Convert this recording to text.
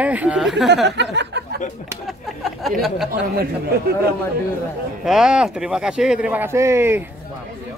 Ini orang Madura. Orang Madura. Ah, terima kasih, terima kasih.